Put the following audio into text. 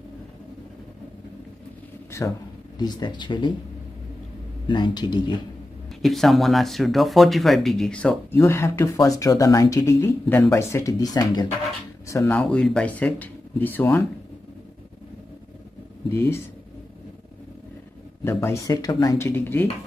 So this is actually 90 degree. If someone asks to draw 45 degree, so you have to first draw the 90 degree, then bisect this angle. So now we will bisect this one, this, the bisect of 90 degree.